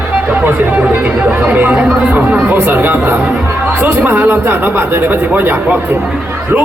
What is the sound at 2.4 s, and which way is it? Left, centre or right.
Speech, right.